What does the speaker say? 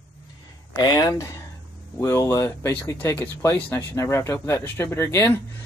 And will basically take its place, and I should never have to open that distributor again.